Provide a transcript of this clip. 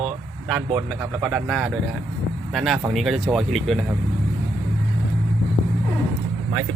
ด้านบนนะครับ แล้วก็ด้านหน้าด้วยนะฮะด้านหน้าฝั่งนี้ก็จะโชว์อะคริลิกด้วยนะครับ ไม้